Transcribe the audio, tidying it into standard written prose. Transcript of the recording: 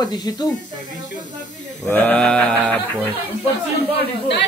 Și tu? Împărțim banii, bă.